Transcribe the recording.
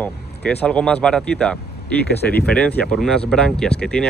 Que es algo más baratita y que se diferencia por unas branquias que tiene.